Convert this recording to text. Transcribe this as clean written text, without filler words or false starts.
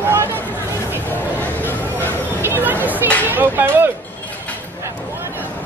If you want to see เออไปเว้ย。